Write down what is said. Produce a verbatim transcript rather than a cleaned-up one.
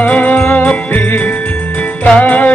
Tayo.